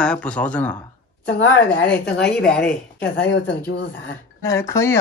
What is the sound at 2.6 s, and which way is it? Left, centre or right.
Speech, left.